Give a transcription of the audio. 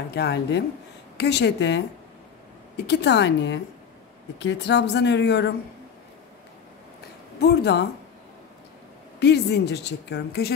Geldim. Köşede iki tane ikili trabzan örüyorum. Burada bir zincir çekiyorum. Köşe.